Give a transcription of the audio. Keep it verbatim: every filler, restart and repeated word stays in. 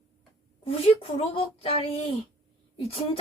구십구 로벅짜리 이 진짜.